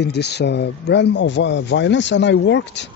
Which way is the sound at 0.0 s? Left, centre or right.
Left.